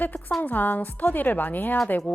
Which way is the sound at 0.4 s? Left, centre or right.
Left.